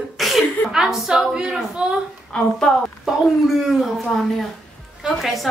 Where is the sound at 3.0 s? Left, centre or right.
Centre.